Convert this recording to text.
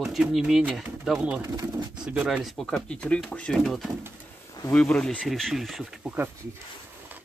Вот, тем не менее, давно собирались покоптить рыбку. Сегодня вот выбрались, решили все-таки покоптить.